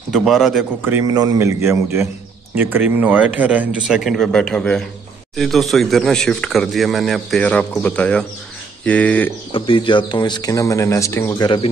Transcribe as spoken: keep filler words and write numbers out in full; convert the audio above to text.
दोबारा देखो क्रीमिनो मिल गया मुझे। ये क्रीमिनो आया ठहरा है जो सेकंड पे बैठा हुआ है। तो दोस्तों इधर ना शिफ्ट कर दिया मैंने, अब पेयर आपको बताया। ये अभी जाता हूँ इसकी ना मैंने नेस्टिंग वगैरह भी।